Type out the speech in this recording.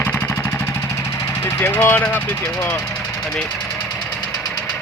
เป็นเสียงฮอนะครับเป็นเสียงฮออันนี้